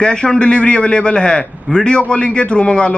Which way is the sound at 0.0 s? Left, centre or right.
Left.